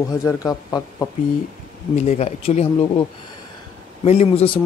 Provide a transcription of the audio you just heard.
2000 का पग पपी मिलेगा। एक्चुअली हम लोगों को मेनली मुझे समझ।